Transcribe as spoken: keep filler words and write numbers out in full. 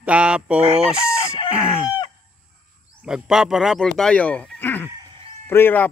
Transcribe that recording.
Tapos magpaparapol tayo. Free raffle.